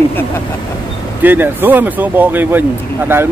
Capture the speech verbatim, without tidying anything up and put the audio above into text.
គេអ្នកសួរមកសួរបកគេវិញអត់ដែល។